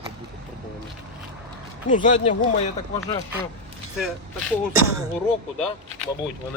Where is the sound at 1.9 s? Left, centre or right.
Left.